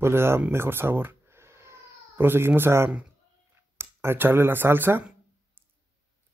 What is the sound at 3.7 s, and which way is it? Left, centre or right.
Speech, right.